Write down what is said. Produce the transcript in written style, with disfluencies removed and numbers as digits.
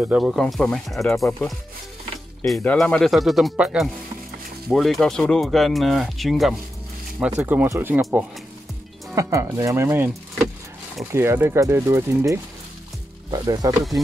Double confirm ada apa-apa. Dalam ada satu tempat kan, boleh kau sorokkan chewing gum masa kau masuk Singapura. Jangan main-main. Okey, adakah ada dua tindih? Tak ada, satu tindih.